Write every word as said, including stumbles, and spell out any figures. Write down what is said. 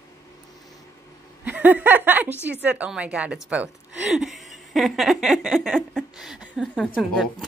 She said, oh my God, it's both. It's both.